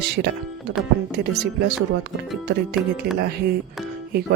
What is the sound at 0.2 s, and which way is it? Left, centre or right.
Speech, right.